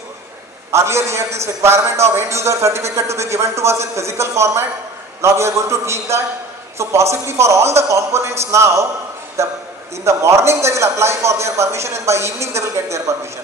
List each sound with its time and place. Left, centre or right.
0.7 s a man's voice: right